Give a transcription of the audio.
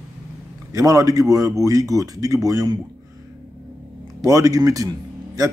Ị ma na di gị bụ he goat, di gị bụ onye mgbu. Kpọọ di gị meeting. Ya.